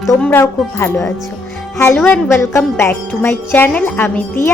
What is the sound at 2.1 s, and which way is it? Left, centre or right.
Speech, left.